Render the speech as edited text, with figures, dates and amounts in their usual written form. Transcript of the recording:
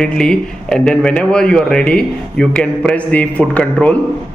And then whenever you are ready, you can press the foot control.